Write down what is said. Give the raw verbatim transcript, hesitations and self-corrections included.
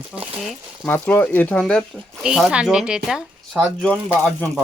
ওকে। মাত্র eight hundred. Eight hundred এটা। সাতজন বা আটজন।